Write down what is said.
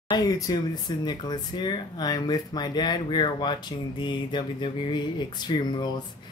Hi YouTube, this is Nicholas here. I'm with my dad. We are watching the WWE Extreme Rules.